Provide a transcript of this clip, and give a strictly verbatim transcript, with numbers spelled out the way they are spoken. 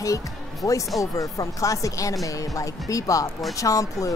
Take voiceover from classic anime like Bebop or Champloo.